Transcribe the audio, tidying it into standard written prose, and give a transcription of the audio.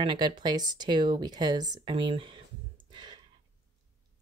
In a good place too, because I mean,